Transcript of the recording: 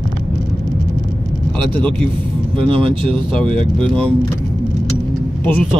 Ale te doki w pewnym momencie zostały jakby no, porzucone.